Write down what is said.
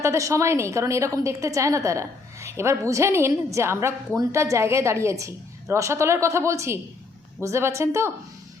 তাদের সময় নেই, কারণ এরকম দেখতে চায় না তারা। এবার বুঝে নিন যে আমরা কোনটা জায়গায় দাঁড়িয়েছি। রসাতলের কথা বলছি, বুঝতে পারছেন তো?